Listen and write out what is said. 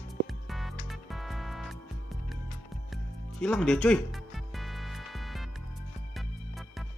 Hilang dia cuy.